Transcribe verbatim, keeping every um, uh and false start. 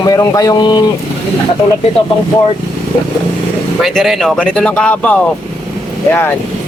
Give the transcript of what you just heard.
Meron kayong katulad nito pang Ford. Pwede rin, oh. Ganito lang kahaba, oh. Ayan.